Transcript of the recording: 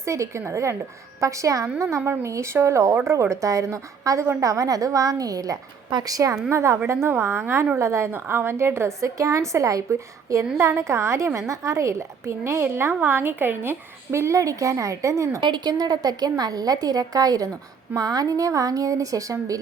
ഇരിക്കുന്നത് കണ്ടു. പക്ഷേ അന്ന് നമ്മൾ മീഷോയിൽ ഓർഡർ കൊടുത്തായിരുന്നു. അതുകൊണ്ട് അവനത് വാങ്ങിയില്ല. പക്ഷേ അന്നത് അവിടെ നിന്ന് വാങ്ങാനുള്ളതായിരുന്നു. അവന്റെ ഡ്രസ്സ് ക്യാൻസലായിപ്പോയി. എന്താണ് കാര്യമെന്ന് അറിയില്ല. പിന്നെ എല്ലാം വാങ്ങിക്കഴിഞ്ഞ് ബില്ലടിക്കാനായിട്ട് നിന്നു. അടിക്കുന്നിടത്തൊക്കെ നല്ല തിരക്കായിരുന്നു. മാനിനെ വാങ്ങിയതിന് ശേഷം.